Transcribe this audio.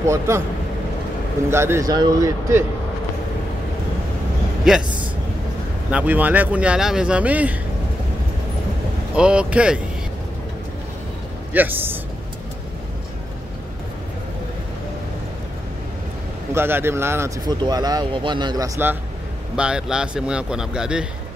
Enpòtan pou n gade jan yo rete. Yes. N ap rive anlè kounye a la, mezanmi. Ok. Yes. Nou ka gade m la nan ti foto a la, ou konprann, nan glas la. M parèt la, se mwen ankò n ap gade.